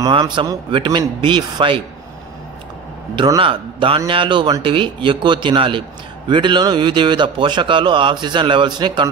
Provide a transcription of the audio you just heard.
మాంసము, vitamin B5, తృణ ధాన్యాలు వంటివి ఎక్కువ తినాలి. వీటిలోనూ వివిధ వివిధ పోషకాలు ఆక్సిజన్ లెవెల్స్ని.